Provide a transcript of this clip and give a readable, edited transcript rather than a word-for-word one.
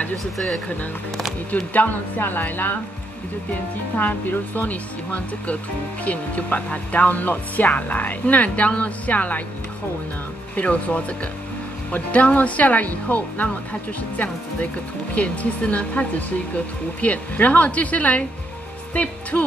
就是这个，可能你就 download 下来啦，你就点击它。比如说你喜欢这个图片，你就把它 download 下来。那 download 下来以后呢，比如说这个，我 download 下来以后，那么它就是这样子的一个图片。其实呢，它只是一个图片。然后接下来 step two。